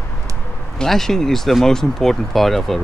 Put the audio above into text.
Flashing is the most important part of a